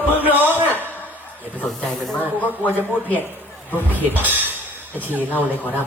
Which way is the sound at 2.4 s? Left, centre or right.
Left.